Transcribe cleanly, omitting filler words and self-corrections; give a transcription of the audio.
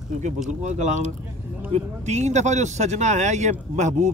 क्योंकि बुजुर्गों का कलाम है। तो तीन दफ़ा जो सजना है ये महबूब।